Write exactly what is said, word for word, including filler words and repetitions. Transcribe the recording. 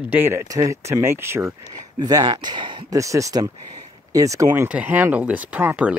Data to, to make sure that the system is going to handle this properly.